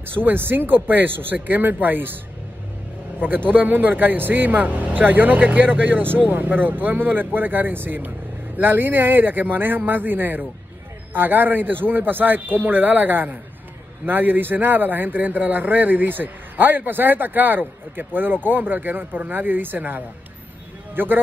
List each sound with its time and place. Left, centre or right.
0.0 s a man's voice: right
3.2 s a man's voice: right